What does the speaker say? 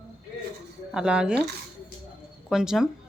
అలాగే కొంచెం.